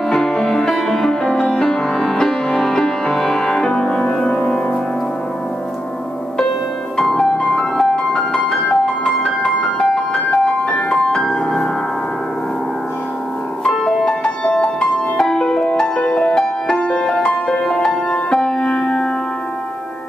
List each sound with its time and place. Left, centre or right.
0.1 s music: centre
1.3 s music: centre
7.0 s music: centre
13.7 s music: centre